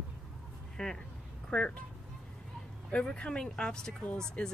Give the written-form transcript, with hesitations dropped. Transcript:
Quote. Overcoming obstacles is